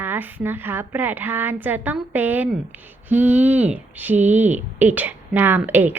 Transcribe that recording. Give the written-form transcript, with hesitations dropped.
Us นะคะ ประธานจะต้องเป็น he, she, it นามเอก